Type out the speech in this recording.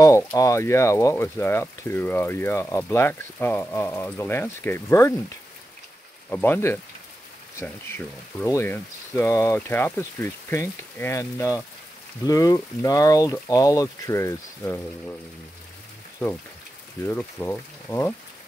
Oh, yeah, what was I up to? Yeah, the landscape, verdant, abundant, sensual, brilliance, tapestries, pink and blue gnarled olive trees. So beautiful, huh?